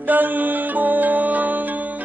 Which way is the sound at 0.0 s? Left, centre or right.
Right.